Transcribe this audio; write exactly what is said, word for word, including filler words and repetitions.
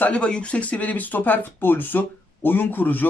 Saliba yüksek seviyeli bir stoper futbolcusu, oyun kurucu.